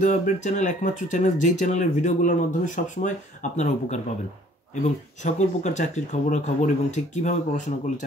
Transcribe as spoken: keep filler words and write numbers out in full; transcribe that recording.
Update channel একমাত্র channel যেই চ্যানেলের ভিডিওগুলোর মাধ্যমে সবসময় আপনারা উপকার পাবেন এবং সকল প্রকার চাকরির খবরাখবর এবং ঠিক কীভাবে পড়াশোনা করলে।